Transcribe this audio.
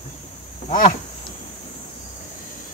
Ah.